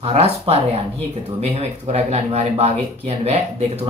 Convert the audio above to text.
පරස්පරයන්හි එකතුව. මෙහෙම එකතු කරා කියලා අනිවාර්යෙන් භාගය කියන්න බෑ. 2 3.